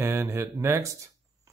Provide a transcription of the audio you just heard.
And hit next.